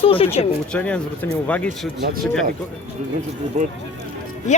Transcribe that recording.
Skończy się pouczeniem, zwrócenie uwagi, czy w jakikolwiek...